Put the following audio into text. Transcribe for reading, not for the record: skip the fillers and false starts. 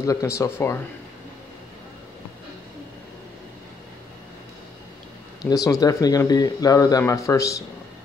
Looking so far. And this one's definitely going to be louder than my first.